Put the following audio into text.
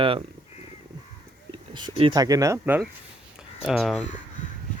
থাকে না আপনার।